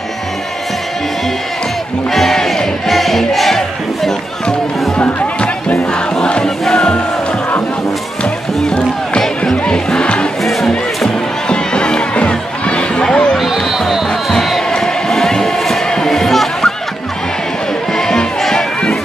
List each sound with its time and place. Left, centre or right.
2.1 s crowd: centre
4.9 s music: left
6.2 s crowd: left
8.2 s music: left
10.4 s crowd: centre
11.1 s music: left
13.4 s music: centre
14.3 s basketball bounce: centre
14.7 s a sound: centre
15.9 s music: centre
17.9 s music: centre